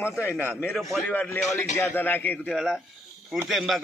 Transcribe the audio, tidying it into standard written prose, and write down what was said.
मात्रै होइन, मेरो परिवारले अलिक ज्यादा राखेको थियो होला। फुर्तेम्बा।